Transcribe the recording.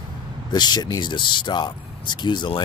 This shit needs to stop. Excuse the language.